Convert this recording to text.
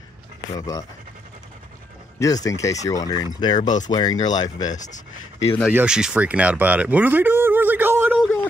So, just in case you're wondering, they're both wearing their life vests, even though Yoshi's freaking out about it. What are they doing? Where are they going? Oh